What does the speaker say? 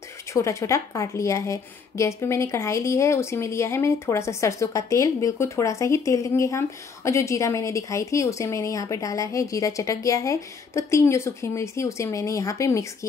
छोटा छोटा काट लिया है। गैस पे मैंने कढ़ाई ली है, उसी में लिया है मैंने थोड़ा सा सरसों का तेल, बिल्कुल थोड़ा सा ही तेल लेंगे हम। और जो जीरा मैंने दिखाई थी उसे मैंने यहाँ पे डाला है। जीरा चटक गया है तो 3 जो सूखी मिर्च थी उसे मैंने यहाँ पे मिक्स किया।